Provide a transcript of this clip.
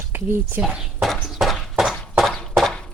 Квітів.